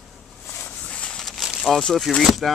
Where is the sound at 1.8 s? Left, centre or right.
Centre.